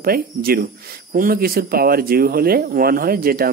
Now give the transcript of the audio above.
পাই 0। কোনো কিছুর পাওয়ার 0 হলে 1 হয়, যেটা।